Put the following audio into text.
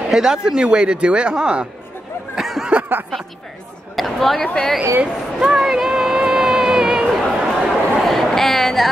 Hey, that's a new way to do it, huh? Safety first. Vloggerfair is starting! And